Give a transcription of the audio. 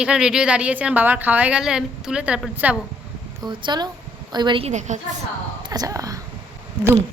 এখানে রেডি হয়ে দাঁড়িয়েছি, আমার বাবার খাওয়াই গেলে আমি তুলে তারপর যাবো। তো চলো ওই বাড়ি গিয়ে দেখা হচ্ছে। আচ্ছা ধুম।